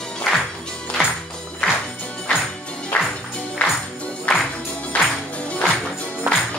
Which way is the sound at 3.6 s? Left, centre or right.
Left.